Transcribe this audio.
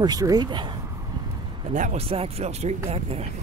Street, and that was Sackville Street back there.